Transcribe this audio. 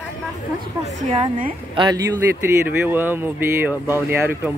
Bastante passear, né? Ali o letreiro, eu amo Balneário.